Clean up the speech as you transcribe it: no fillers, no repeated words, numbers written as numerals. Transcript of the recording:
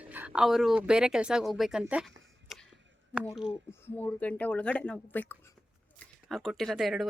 ಅವರು ಬೇರೆ ಕೆಲಸಕ್ಕೆ ಹೋಗ್ಬೇಕಂತೆ. 3 ಗಂಟೆ ಒಳಗಡೆ ನಾವು ಹೋಗ್ಬೇಕು. ಅವ್ರು ಕೊಟ್ಟಿರೋದು 2.